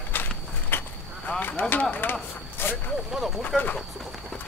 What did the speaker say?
あれ、もうまだもう一回あるか。そっか。